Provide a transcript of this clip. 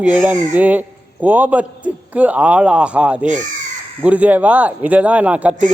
இழந்து கோபத்துக்கு ஆளாகாதே. குருதேவா, இதை தான் நான் கற்றுக்கிட்டேன்.